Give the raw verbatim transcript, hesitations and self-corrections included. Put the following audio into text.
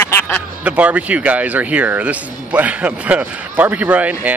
The barbecue guys are here. This is Barbecue Brian and.